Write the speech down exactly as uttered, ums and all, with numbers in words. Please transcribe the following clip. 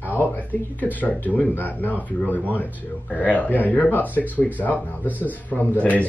Out. I think you could start doing that now if you really wanted to. Really? Yeah, you're about six weeks out now. This is from the Today's.